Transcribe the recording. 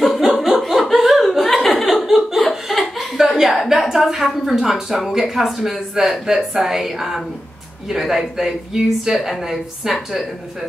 But yeah, that does happen from time to time. We'll get customers that say, you know, they've used it and they've snapped it in the first